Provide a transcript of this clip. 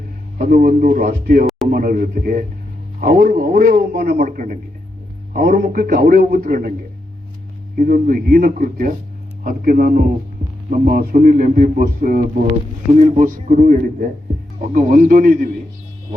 ಅದು ಒಂದು ರಾಷ್ಟ್ರೀಯ ಅವಮಾನದ ಜೊತೆಗೆ ಅವರು ಅವರೇ ಅವಮಾನ ಮಾಡ್ಕೊಂಡಂಗೆ, ಅವ್ರ ಮುಖಕ್ಕೆ ಅವರೇ ಉಗಿತ್ಕೊಂಡಂಗೆ ಇದೊಂದು ಹೀನ ಕೃತ್ಯ. ಅದಕ್ಕೆ ನಾನು ನಮ್ಮ Sunil MP Bose, Sunil Bose ಕೂಡ ಹೇಳಿದ್ದೆ, ಒಂದು ಧ್ವನಿ ಇದ್ದೀವಿ.